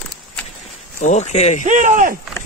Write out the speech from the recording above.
Ok. ¡Tírale!